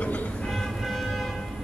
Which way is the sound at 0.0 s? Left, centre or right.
Left.